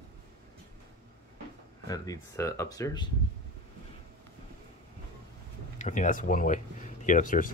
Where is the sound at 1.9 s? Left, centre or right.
Centre.